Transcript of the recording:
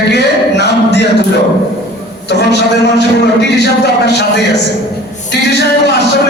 নাম দিয়ে দিল। তখন সাথে মানুষ বললো, টিটি সাহেব তো আপনার সাথেই আছে। টিটি সাহেব আশ্রমে।